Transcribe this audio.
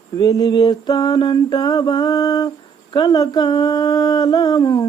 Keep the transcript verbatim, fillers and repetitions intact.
వెలివేస్తానంటావా కలకాలము.